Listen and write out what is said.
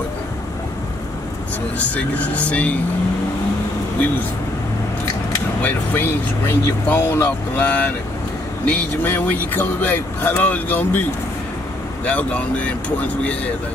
So as sick as it seemed, we was the way the fiends ring your phone off the line and need you, man, when you coming back, how long is it gonna be? That was the only importance we had. Like,